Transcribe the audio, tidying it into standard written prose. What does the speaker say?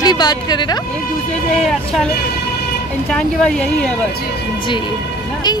बात करें ना, एक दूसरे से अच्छा इंसान के पास यही है बस। जी।